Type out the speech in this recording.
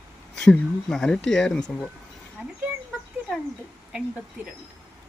അയ്യോ, 400 ആയിരുന്നു സംഭവം. 482, 82.